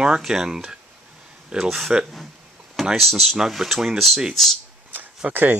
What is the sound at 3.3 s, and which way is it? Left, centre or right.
Speech, centre.